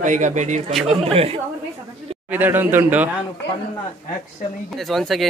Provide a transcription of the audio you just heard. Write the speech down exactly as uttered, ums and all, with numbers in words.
ಈಗ ಬೆಡಿ ಹಿಡ್ಕೊಂಡು ಬಂದೇವೆ. ಇದೊಂದುಂಟು. Once again.